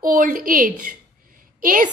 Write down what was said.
Old age. ایہہ۔